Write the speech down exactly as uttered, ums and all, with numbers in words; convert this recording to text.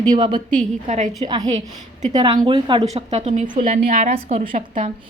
दिवाबत्ती ही करायची आहे. तिथे रांगोळी काढू शकता तुम्ही, फुलांनी आरास करू शकता.